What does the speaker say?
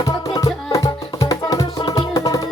তোকে ছাড়া বাঁচা মুশকিল।